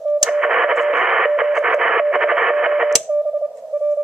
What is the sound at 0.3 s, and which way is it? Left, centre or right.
Radio, centre.